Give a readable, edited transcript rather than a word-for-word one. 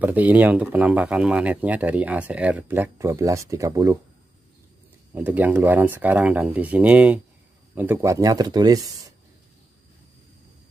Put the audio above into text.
Seperti ini ya untuk penampakan magnetnya dari ACR Black 1230 untuk yang keluaran sekarang. Dan di sini untuk wattnya tertulis.